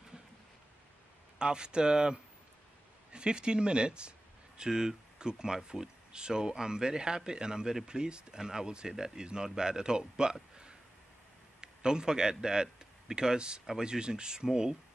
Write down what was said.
After 15 minutes to cook my food. So I'm very happy and I'm very pleased, and I will say that is not bad at all. But don't forget that because I was using small